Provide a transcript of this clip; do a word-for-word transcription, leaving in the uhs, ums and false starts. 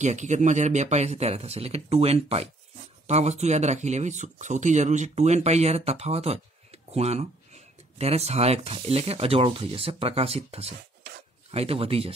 હકીકતમાં જ્યારે બે પાઈ હશે ત્યારે થશે, એટલે કે ટુ એન પાઈ. તો આ વસ્તુ યાદ રાખી લેવી સૌથી જરૂરી છે. ટુ એન પાઈ જ્યારે તફાવત હોય ખૂણાનો ત્યારે સહાયક થાય, એટલે કે અજવાળું થઈ જશે, પ્રકાશિત થશે, આ રીતે વધી જશે.